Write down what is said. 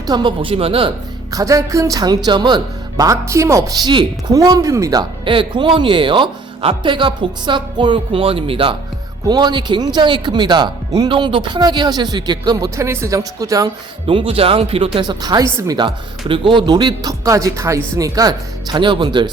한번 보시면은 가장 큰 장점은 막힘 없이 공원view입니다. 예, 공원이에요. 앞에가 복사골 공원입니다. 공원이 굉장히 큽니다. 운동도 편하게 하실 수 있게끔 뭐 테니스장, 축구장, 농구장 비롯해서 다 있습니다. 그리고 놀이터까지 다 있으니까 자녀분들.